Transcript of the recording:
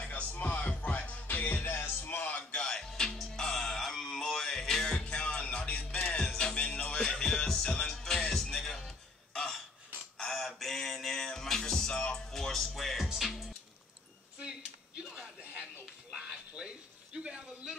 Like a smart fry. Look at that smart guy. I'm over here counting all these bands. I've been over here selling threads, nigga. I've been in Microsoft 4 squares. See, you don't have to have no fly place. You can have a little.